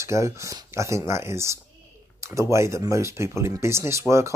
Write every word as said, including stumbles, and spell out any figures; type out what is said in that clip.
To go. I think that is the way that most people in business work.